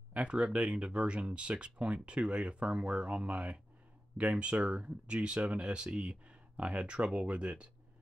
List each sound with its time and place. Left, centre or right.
0.1 s speech: centre